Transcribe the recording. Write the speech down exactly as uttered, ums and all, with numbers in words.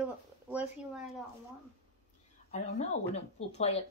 What if you run out of one? I don't know. We'll play it.